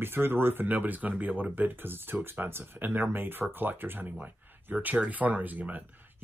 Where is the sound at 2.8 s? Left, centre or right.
Right.